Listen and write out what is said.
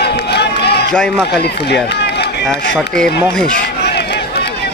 জয় মা কালী ফুলিয়ার। শটে মহেশ।